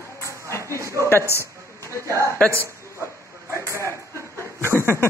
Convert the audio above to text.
Touch touch.